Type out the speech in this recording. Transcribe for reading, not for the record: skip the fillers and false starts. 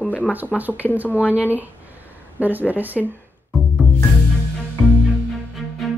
Masuk-masukin semuanya nih, beres-beresin.